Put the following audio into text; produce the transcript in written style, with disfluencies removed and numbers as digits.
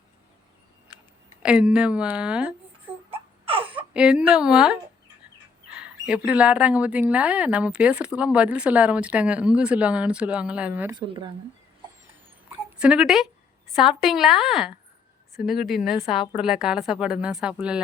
என்னம்மா என்னம்மா எப்படி விளாட்றாங்க பார்த்தீங்களா? நம்ம பேசுறதுக்கெல்லாம் பதில் சொல்ல ஆரம்பிச்சிட்டாங்க. இங்கு சொல்லுவாங்கன்னு சொல்லுவாங்கல்ல, அது மாதிரி சொல்கிறாங்க. சின்னக்குட்டி சாப்பிட்டீங்களா? சின்னக்குட்டி இன்னும் சாப்பிடல, காலை சாப்பாடு இன்னும் சாப்பிடல.